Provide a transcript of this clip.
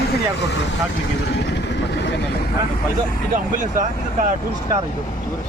ಯಾರು ಕೊಟ್ಟರು ಹಾಕ್ಲಿಕ್ಕೆ ಇದರಲ್ಲಿ? ಇದು ಆಂಬುಲೆನ್ಸ್, ಇದು ಟೂರಿಸ್ಟ್ ಕಾರ್ ಇದು.